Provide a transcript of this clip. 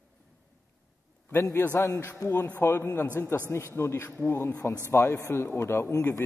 Wenn wir seinen Spuren folgen, dann sind das nicht nur die Spuren von Zweifel oder Ungewissheit.